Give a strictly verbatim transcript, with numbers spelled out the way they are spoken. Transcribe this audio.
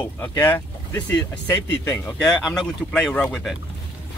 Okay, this is a safety thing. Okay, I'm not going to play around with it.